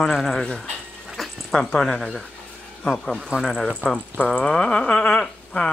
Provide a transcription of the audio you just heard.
Pampananaga. Pampananaga. Pampananaga. Pampa.